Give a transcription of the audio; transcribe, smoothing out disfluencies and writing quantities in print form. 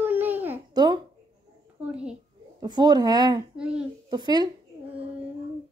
नहीं है। तो 4 है। तो 4 है। नहीं। तो फिर?